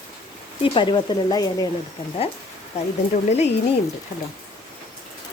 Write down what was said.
ഈ പരുവത്തിലുള്ള ഇലയാണ് എടുക്കേണ്ടത്. ഇതിന്റെ ഉള്ളിൽ ഇനിയുണ്ട് കണ്ടോ.